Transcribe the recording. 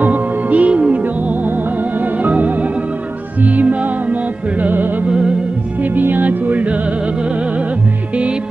Ding dong. Si maman pleure, c'est bientôt l'heure. Et